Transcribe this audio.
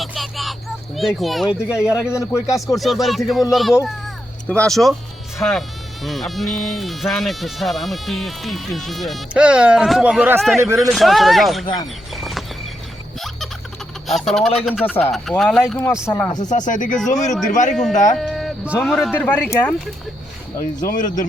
দেখো ওইদিকে এর আগে যেন কই কাজ করছে ওর বাড়ি থেকে বললো ওর বউ। তুমি আসো। স্যার, আপনি যান একটু স্যার, আমি একটু একটু একটু হিসেবে আছি। হ্যাঁ, তোমাকে রাস্তা নিয়ে বেরোলে সমস্যা নেই, যাও। যান। আসসালামু আলাইকুম চাচা। ওয়ালাইকুম আসসালাম। আচ্ছা চাচা, এদিকে জমির উদ্দির বাড়ি কোনটা? জমরুদ্দির বাড়ি কেন? ওই জমির উদ্দির।